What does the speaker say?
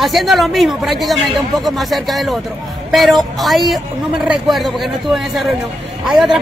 Haciendo lo mismo prácticamente, un poco más cerca del otro, pero ahí no me recuerdo porque no estuve en esa reunión. Hay otra.